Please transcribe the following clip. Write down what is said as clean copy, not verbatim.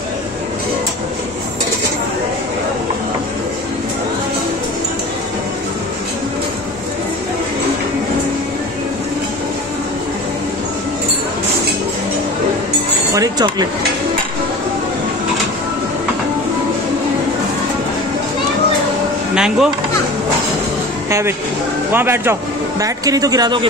और एक chocolate. Mango have it. वहाँ बैठ जाओ, बैठ के नहीं तो गिरा दोगे।